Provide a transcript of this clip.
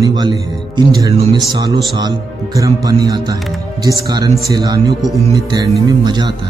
वाले हैं। इन झरनों में सालों साल गर्म पानी आता है, जिस कारण सैलानियों को इनमें तैरने में मजा आता है।